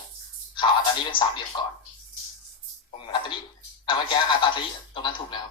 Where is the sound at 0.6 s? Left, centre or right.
Centre.